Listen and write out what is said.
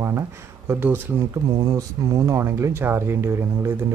ഒരു ദിവസം നിങ്ങൾക്ക് 3 ആണെങ്കിലും ചാർജ് ചെയ്യേണ്ടി വരും. നിങ്ങൾ ഇതിന്റെ.